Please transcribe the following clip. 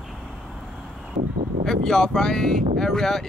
If your frying area